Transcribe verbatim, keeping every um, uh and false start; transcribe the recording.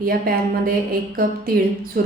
या पॅनमध्ये एक कप तीळ.